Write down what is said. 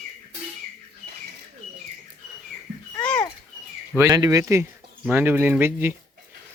માંડવી હતી, માંડવી લઈને બેસી.